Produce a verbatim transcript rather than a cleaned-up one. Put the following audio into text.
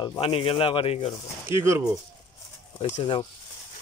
পানি গেলে আবার ই করবো। কি করবো? হয়েছে, যাও।